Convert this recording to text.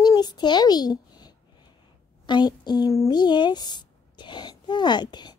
My name is Terry. I am Ria's dog.